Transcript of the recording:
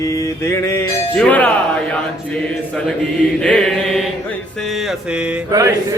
देणे. शिवरायांचे सलगी देणे. कैसे असे. कैसे.